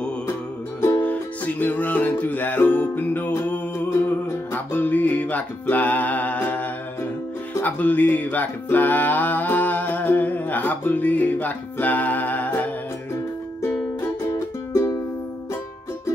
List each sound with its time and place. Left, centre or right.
0.7 s music: left
1.0 s music: centre
4.6 s music: left
14.3 s music: left